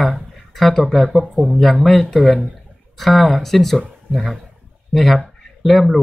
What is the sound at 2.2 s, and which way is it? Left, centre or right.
Speech, centre.